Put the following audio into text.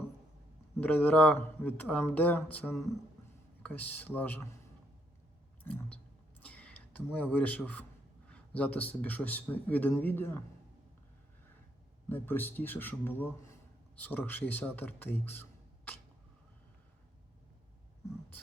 Драйвера від AMD — це якась лажа. От. Тому я вирішив взяти собі щось від Nvidia. Найпростіше, що було, 4060 RTX. От.